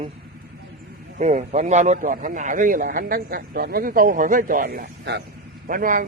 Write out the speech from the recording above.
เออฝันว่ารถจอดหันหน้านี่แหละหันทั้งจอดมาคือเก่าเขาเคยจอดล่ะ ครับ ฝันว่า